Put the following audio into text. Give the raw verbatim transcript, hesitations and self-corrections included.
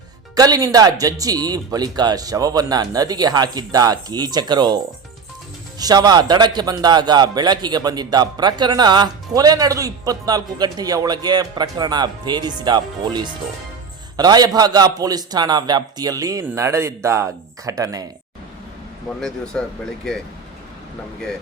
ಕಲ್ಲಿನಿಂದ ಜಜ್ಜಿ ಬಳಿಕ ಶವವನ್ನ ನದಿಗೆ ಹಾಕಿದ್ದ ಕೀಚಕರು. ಶವ ದಡಕ್ಕೆ ಬಂದಾಗ ಬೆಳಕಿಗೆ ಬಂದಿದ್ದ ಪ್ರಕರಣ. ಕೊಲೆ ನಡೆದು ಇಪ್ಪತ್ನಾಲ್ಕು ಗಂಟೆಯ ಒಳಗೆ ಪ್ರಕರಣ ಭೇದಿಸಿದ ಪೊಲೀಸರು. ರಾಯಭಾಗ ಪೊಲೀಸ್ ಠಾಣಾ ವ್ಯಾಪ್ತಿಯಲ್ಲಿ ನಡೆದಿದ್ದ ಘಟನೆ. ಮೊನ್ನೆ ದಿವಸ ಬೆಳಿಗ್ಗೆ ನಮಗೆ.